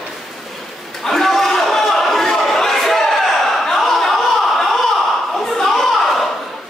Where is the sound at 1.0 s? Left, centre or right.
Centre.